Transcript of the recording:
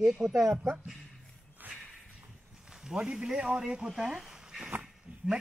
एक होता है आपका बॉडी प्ले और एक होता है।